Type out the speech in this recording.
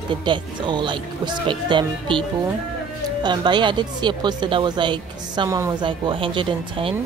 The death or like respect them people. But yeah, I did see a poster that was like, someone was like, what, 110?